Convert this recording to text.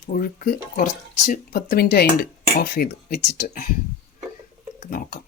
പുഴുക്ക് കുറച്ച് 10 മിനിറ്റ് ആയിട്ടുണ്ട് ഓഫ് ചെയ്ത് വെച്ചിട്ട് നോക്കാം.